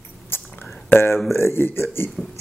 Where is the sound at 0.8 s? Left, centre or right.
Left.